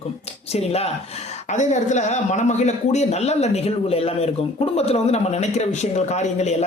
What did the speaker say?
சரிங்களா? அதே நேரத்தில் மனமகிழக்கூடிய நல்ல நல்ல நிகழ்வுகள் எல்லாமே இருக்கும். குடும்பத்தில் வந்து நம்ம நினைக்கிற விஷயங்கள், காரியங்கள் எல்லாமே.